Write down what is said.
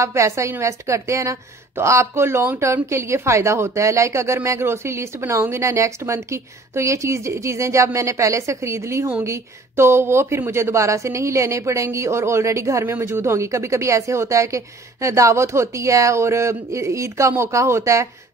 आप पैसा इन्वेस्ट करते हैं ना तो आपको लॉन्ग टर्म के लिए फ़ायदा होता है। लाइक अगर मैं ग्रोसरी लिस्ट बनाऊंगी ना नेक्स्ट मंथ की, तो ये चीज़ें जब मैंने पहले से ख़रीद ली होंगी तो वो फिर मुझे दोबारा से नहीं लेने पड़ेंगी और ऑलरेडी घर में मौजूद होंगी। कभी कभी ऐसे होता है कि दावत होती है और ईद का मौका होता है।